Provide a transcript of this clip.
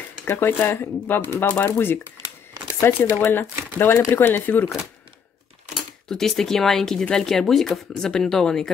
Какой-то баба-арбузик. Кстати, довольно прикольная фигурка. Тут есть такие маленькие детальки арбузиков запринтованные.